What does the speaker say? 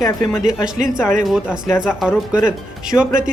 कॅफेमध्ये अश्लील चाळे होत असल्याचा आरोप करत.